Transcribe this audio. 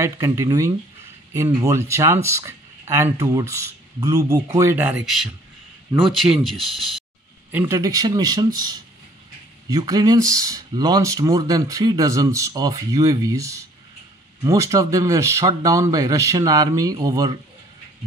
Continuing in Volchansk and towards Glubokoe direction. No changes. Interdiction missions. Ukrainians launched more than 3 dozens of UAVs. Most of them were shot down by Russian army over